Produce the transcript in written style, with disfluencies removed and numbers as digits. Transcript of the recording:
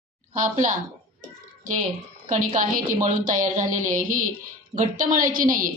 हा आपला जे कणिक आहे ती मळून तयार झालेली आहे. ही घट्ट मळायची नाही आहे.